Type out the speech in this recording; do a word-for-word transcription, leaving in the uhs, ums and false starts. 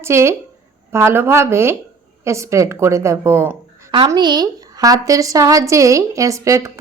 ভালোভাবে স্প্রেড করে দেব। আমি হাতের সাহায্যেই স্প্রেড।